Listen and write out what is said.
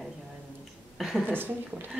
Ehrlicherweise nicht. Das finde ich gut.